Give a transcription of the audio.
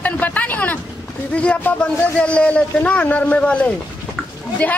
تینوں پتہ نہیں ہونا۔ बीबी जी आपा बंदे से ले लेते ना नरमे वाले।